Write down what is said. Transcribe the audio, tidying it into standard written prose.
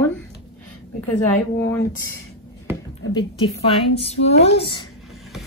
Because I want a bit defined swirls.